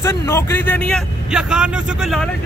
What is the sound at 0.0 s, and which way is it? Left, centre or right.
Speech, centre.